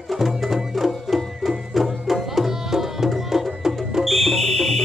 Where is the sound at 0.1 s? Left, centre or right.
Centre.